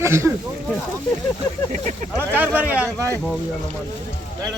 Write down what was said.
હાલો ચાર ભર્યા.